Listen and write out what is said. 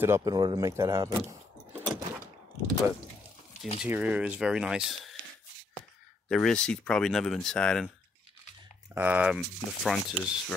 It up in order to make that happen. But the interior is very nice. The rear seat's probably never been sat in. The front is very